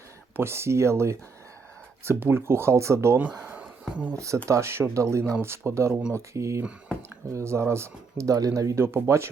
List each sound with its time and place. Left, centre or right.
0.3 s speech: right
3.5 s a sound: centre
4.4 s speech: right
5.9 s speech: centre
6.1 s speech: right